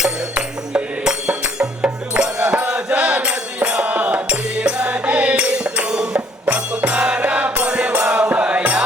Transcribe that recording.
ತಂಗಿ. ವರಹಜ ನದಿಯ ತೀರದಿದ್ದು ಭಕ್ತರ ಪೊರೆವವ.